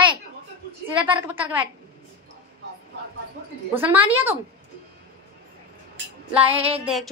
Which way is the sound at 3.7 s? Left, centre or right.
Centre.